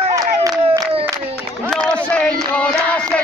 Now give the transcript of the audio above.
Yo, señora.